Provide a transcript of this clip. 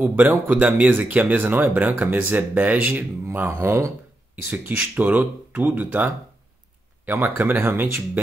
O branco da mesa aqui, a mesa não é branca, a mesa é bege, marrom. Isso aqui estourou tudo, tá? É uma câmera realmente bem